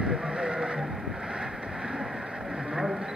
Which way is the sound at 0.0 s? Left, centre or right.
Right.